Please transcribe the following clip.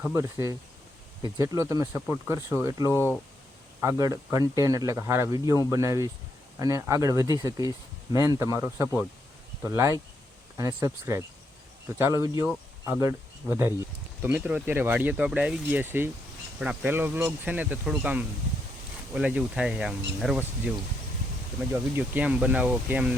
ખબર છે કે જેટલો તમે સપોર્ટ કરશો એટલો આગળ કન્ટેન્ટ એટલે કે સારા વિડીયો હું બનાવીશ અને આગળ વધી શકીશ. મેન તમારો સપોર્ટ. તો લાઈક અને સબસ્ક્રાઈબ. તો ચાલો, વિડીયો આગળ વધારીએ. તો મિત્રો, અત્યારે વાડીએ તો આપણે આવી ગયા છીએ, પણ આ પહેલો વ્લોગ છે ને તો થોડુંક આમ ઓલા જેવું થાય છે, આમ નર્વસ જેવું. તમે જો આ વિડીયો કેમ બનાવો, કેમ.